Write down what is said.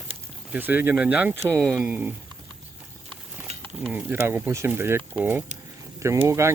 그래서 여기는 양촌이라고 보시면 되겠고, 경호강.